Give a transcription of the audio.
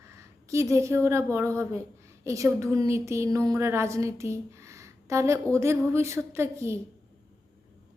কী দেখে ওরা বড় হবে? এইসব দুর্নীতি, নোংরা রাজনীতি, তাহলে ওদের ভবিষ্যৎটা কী?